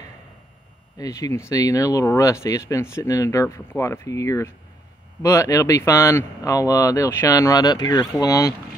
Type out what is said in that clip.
As you can see, and they're a little rusty. It's been sitting in the dirt for quite a few years, but it'll be fine. They'll shine right up here before long.